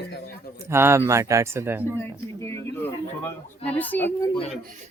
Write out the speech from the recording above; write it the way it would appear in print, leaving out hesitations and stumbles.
ಹಾ, ಮಾತಾಡ್ಸದ.